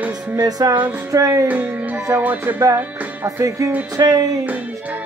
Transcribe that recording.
This may sound strange, I want you back, I think you changed.